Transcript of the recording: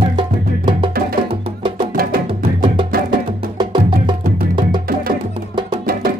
(no speech)